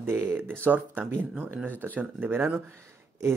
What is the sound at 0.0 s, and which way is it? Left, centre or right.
Speech, right.